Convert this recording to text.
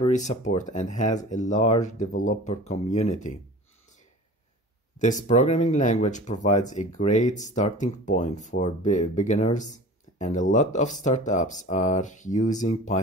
Support and has a large developer community. This programming language provides a great starting point for beginners, and a lot of startups are using